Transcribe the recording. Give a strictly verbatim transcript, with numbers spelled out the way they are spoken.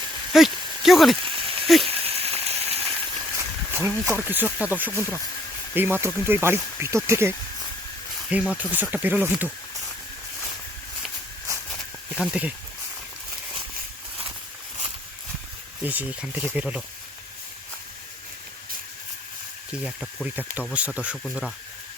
এই কে ওখানে? এই ভয়ঙ্কর কিছু একটা দর্শক বন্ধুরা, এই মাত্র কিন্তু এই বাড়ির ভিতর থেকে এই মাত্র কিছু একটা বেরোলো কিন্তু এখান থেকে, এই যে এখান থেকে বেরোলো। কি একটা পরিত্যক্ত অবস্থা দর্শক বন্ধুরা।